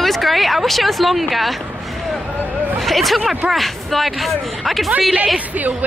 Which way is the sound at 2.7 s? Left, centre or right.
Centre.